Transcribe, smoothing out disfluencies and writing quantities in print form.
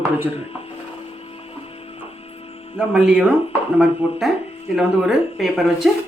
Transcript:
போட்டு வச்சிடுறேன். இந்த மல்லியும் இந்த மாதிரி போட்டேன். இதில் வந்து ஒரு பேப்பர் வச்சு.